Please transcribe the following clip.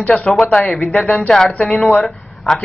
सोबत आहे. विद्यार्थ्यांच्या अडचणींवर.